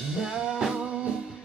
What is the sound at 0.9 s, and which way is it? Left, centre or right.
Music, right.